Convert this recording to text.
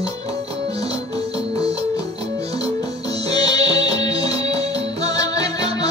(no speech)